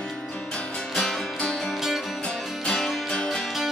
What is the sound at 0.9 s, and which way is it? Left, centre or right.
Music, centre.